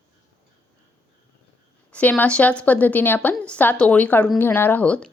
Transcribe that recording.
Same अशाच पद्धतीने आपण 7 ओळी काढून घेणार आहोत.